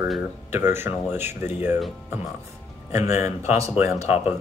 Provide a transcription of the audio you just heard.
Devotional-ish video a month. And then possibly on top of